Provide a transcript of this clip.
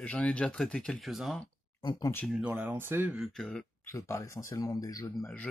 J'en ai déjà traité quelques-uns, on continue dans la lancée, vu que je parle essentiellement des jeux de ma jeunesse.